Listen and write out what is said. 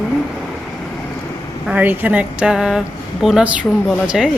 আর এখানে একটা bonus room বলা যায়।